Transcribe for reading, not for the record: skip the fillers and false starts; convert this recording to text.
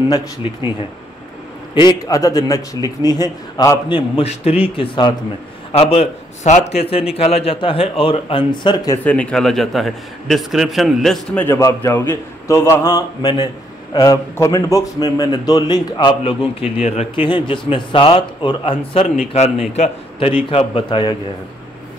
नक्श लिखनी है, एक अदद नक्श लिखनी है आपने मुश्तरी के साथ में। अब सात कैसे निकाला जाता है और आंसर कैसे निकाला जाता है, डिस्क्रिप्शन लिस्ट में जब आप जाओगे तो वहाँ मैंने कमेंट बॉक्स में मैंने दो लिंक आप लोगों के लिए रखे हैं जिसमें सात और आंसर निकालने का तरीका बताया गया है।